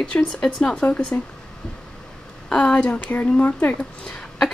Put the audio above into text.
It's not focusing. I don't care anymore. There you go.